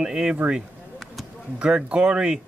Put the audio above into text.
Avery. Gregory.